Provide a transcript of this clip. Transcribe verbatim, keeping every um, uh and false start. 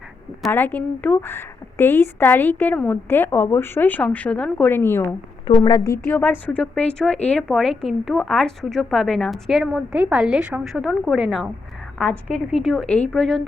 তারা কিন্তু তেইশ তারিখের মধ্যে অবশ্যই সংশোধন করে নিও। তোমরা দ্বিতীয়বার সুযোগ পেয়েছো, এরপরে কিন্তু আর সুযোগ পাবে না। আজকের মধ্যেই পারলে সংশোধন করে নাও। আজকের ভিডিও এই পর্যন্ত।